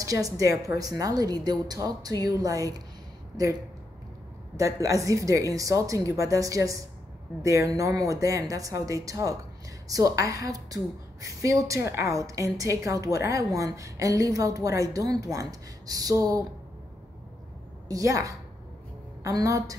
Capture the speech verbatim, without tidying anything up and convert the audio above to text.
Just their personality. They will talk to you like they're that as if they're insulting you, but that's just their normal them. That's how they talk. So I have to filter out and take out what I want and leave out what I don't want. So yeah, I'm not.